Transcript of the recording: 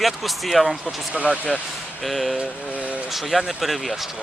Швидкості я вам хочу сказати, що я не перевищував.